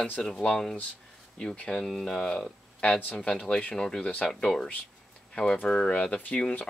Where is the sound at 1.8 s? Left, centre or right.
Centre.